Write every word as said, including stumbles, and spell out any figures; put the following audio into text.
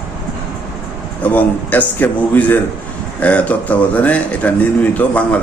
এবং এসকে মুভিজের তত্ত্বাবধানে এটা নির্মিত বাংলাদেশ।